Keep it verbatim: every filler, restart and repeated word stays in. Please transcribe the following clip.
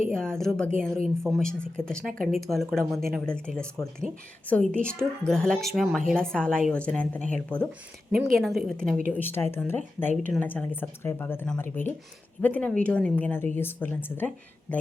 ಅದ್ರ ಬಗ್ಗೆ ಏನಾದರೂ ಇನ್ಫಾರ್ಮೇಷನ್ ಸಿಕ್ಕಿದ ತಕ್ಷಣ ಖಂಡಿತವಾಗ್ಲೂ ಕೂಡ ಮುಂದಿನ ವಿಡಿಯೋದಲ್ಲಿ ತಿಳಿಸ್ಕೊಡ್ತೀನಿ. ಸೊ ಇದಿಷ್ಟು ಗೃಹಲಕ್ಷ್ಮಿಯ ಮಹಿಳಾ ಸಾಲ ಯೋಜನೆ ಅಂತಲೇ ಹೇಳ್ಬೋದು. ನಿಮ್ಗೇನಾದರೂ ಇವತ್ತಿನ ವಿಡಿಯೋ ಇಷ್ಟ ಆಯಿತು ಅಂದರೆ ದಯವಿಟ್ಟು ನನ್ನ ಚಾನಲ್ಗೆ ಸಬ್ಸ್ಕ್ರೈಬ್ ಆಗೋದನ್ನು ಮರಿಬೇಡಿ. ಇವತ್ತಿನ ವಿಡಿಯೋ ನಿಮಗೇನಾದರೂ ಯೂಸ್ಫುಲ್ ಅನಿಸಿದ್ರೆ.